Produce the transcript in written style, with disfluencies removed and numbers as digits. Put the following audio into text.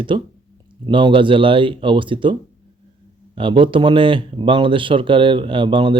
নওগাঁ জেলায় অবস্থিত। বর্তমানে বাংলাদেশ সরকারের বাংলাদেশ।